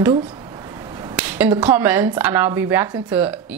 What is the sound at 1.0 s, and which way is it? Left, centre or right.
Speech, centre.